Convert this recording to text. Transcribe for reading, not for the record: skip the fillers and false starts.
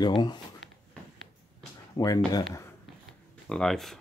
Go when the life.